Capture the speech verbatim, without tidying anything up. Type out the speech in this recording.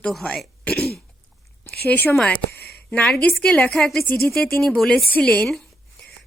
হয়। সেই সময় নার্গিসকে লেখা একটি চিঠিতে তিনি বলেছিলেন।